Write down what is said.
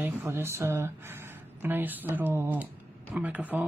For this nice little microphone.